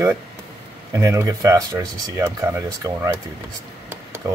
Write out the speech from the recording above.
it, and then it'll get faster. As you see, I'm kind of just going right through these. Go